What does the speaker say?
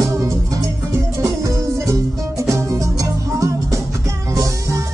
Make good music, it comes from your heart.